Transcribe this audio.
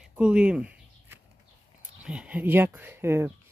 Коли як.